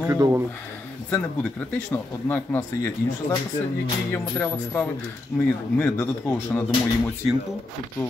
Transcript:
Ліквідовано. Це не буде критично, однак у нас є інші записи, які є в матеріалах справи. Ми додатково ще надамо їм оцінку, тобто.